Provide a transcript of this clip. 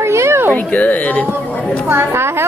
Are you? Pretty good. I